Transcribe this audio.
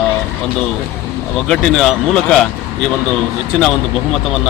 ಒಂದು ಒಗ್ಗಟ್ಟಿನ ಮೂಲಕ ಈ ಒಂದು ಹೆಚ್ಚಿನ ಒಂದು ಬಹುಮತವನ್ನು.